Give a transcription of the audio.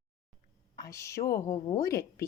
А що говорять під